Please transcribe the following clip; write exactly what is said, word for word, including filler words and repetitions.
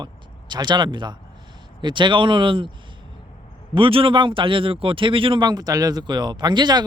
잘 자랍니다. 제가 오늘은 물 주는 방법도 알려드렸고 퇴비 주는 방법도 알려드렸고요. 방제작.